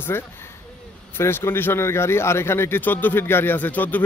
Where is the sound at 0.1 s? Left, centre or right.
Left.